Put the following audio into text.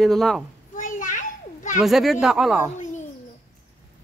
Lá, ó. Foi lá embaixo. Mas é verdade, olha lá, ó.